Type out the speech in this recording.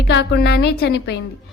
కాకుండానే చనిపోయింది.